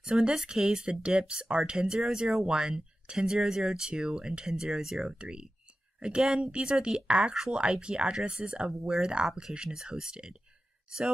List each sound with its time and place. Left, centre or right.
0.0 s speech: centre